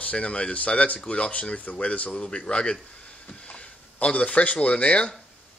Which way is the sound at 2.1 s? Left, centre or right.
Left.